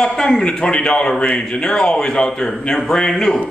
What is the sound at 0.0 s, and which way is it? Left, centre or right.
A man's voice, centre.